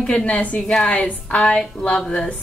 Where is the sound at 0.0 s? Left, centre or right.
Left.